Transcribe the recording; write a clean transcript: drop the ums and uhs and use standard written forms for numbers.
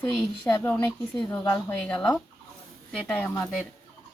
হিসাবে অনেক কিছুই জোগাড় হয়ে গেল। এটাই আমাদের।